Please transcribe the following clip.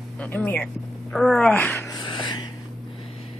Come here.